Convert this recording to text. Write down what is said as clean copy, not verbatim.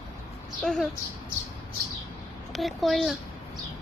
Угу. Прикольно.